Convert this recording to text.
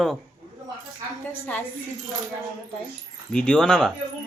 Video বানাবা?